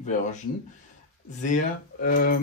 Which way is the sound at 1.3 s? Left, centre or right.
Left.